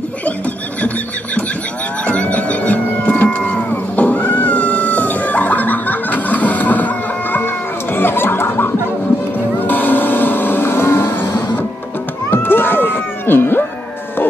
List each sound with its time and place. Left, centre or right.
2.0 s livestock: centre
7.3 s music: left
9.6 s a sound: left
12.3 s cat: left